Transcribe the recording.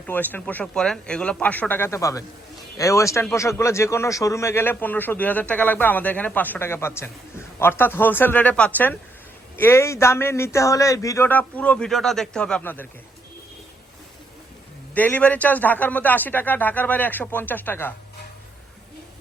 একটু ওয়েস্টার্ন পোশাক পরেন, এগুলো 500 টাকাতে পাবেন। এই ওয়েস্টার্ন পোশাকগুলো যে কোনো শোরুমে গেলে 1500-2000 টাকা লাগবে, আমাদের এখানে 500 টাকা পাচ্ছেন, অর্থাৎ হোলসেল রেটে পাচ্ছেন। এই দামে নিতে হলে এই ভিডিওটা, পুরো ভিডিওটা দেখতে হবে আপনাদেরকে। ডেলিভারি চার্জ ঢাকার মধ্যে 80 টাকা, ঢাকার বাইরে 150 টাকা।